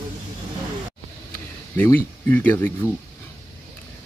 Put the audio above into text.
Mais oui, Hugues avec vous.